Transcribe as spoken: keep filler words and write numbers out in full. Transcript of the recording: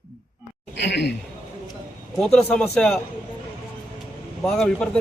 కోతుల సమస్య బాగా విపరీతంగా.